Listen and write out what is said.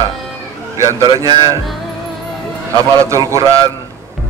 Di antaranya Hamalatul Quran.